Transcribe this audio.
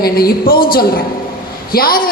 வேண்டும். இப்பவும் சொல்றேன், யார்?